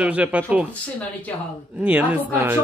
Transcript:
вже потом. Щоб сина не тягали. А Ні, не то знаю.